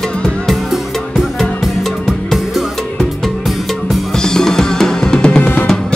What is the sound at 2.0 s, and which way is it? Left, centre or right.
Music, centre.